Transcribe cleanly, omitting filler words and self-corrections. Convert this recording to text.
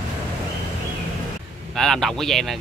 Đã làm đồng cái dây nè.